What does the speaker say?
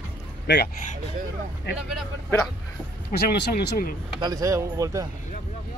Venga. Espera. Un segundo, un segundo, un segundo. Dale, Isaías, voltea.